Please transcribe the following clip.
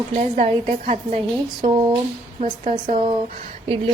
कुठल्याच डाळी ते खात नाही. सो मस्त असं इडली.